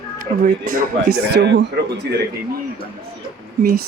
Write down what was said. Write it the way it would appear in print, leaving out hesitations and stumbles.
Вид із цього місця.